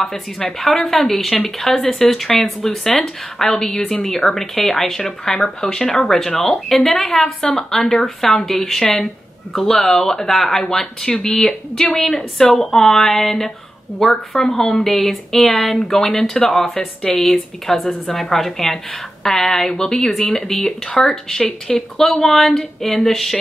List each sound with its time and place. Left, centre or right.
0.4 s speech: centre
16.7 s a woman's voice: centre
17.2 s speech: centre